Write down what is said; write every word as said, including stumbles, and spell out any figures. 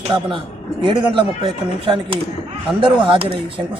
స్థాపన ఏడు గంటల ముప్పై ఒక్క నిమిషానికి అందరూ హాజరై శంకు.